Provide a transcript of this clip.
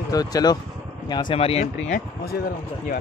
तो चलो यहाँ से हमारी एंट्री है।